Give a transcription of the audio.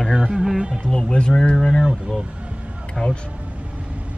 Here, like the little whizzer area right here with the little couch.